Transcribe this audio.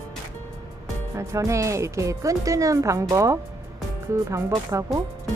전에 이렇게 끈 뜨는 방법, 그 방법하고 좀